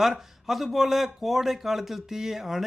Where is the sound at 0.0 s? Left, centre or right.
Centre.